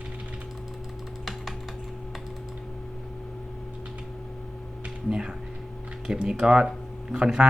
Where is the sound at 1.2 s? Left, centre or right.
Centre.